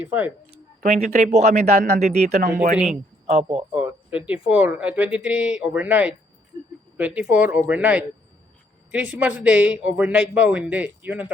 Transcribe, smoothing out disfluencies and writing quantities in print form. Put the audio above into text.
25. 23 po kami nandito ng 23. morning. Opo. Oh, 24, eh, 23 overnight. 24 overnight. Christmas Day, overnight ba o hindi? Yun ang